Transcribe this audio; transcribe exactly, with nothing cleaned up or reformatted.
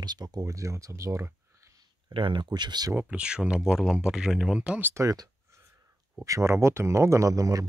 Распаковывать, делать обзоры. Реально куча всего, плюс еще набор Ламборджини вон там стоит. В общем, работы много, надо, может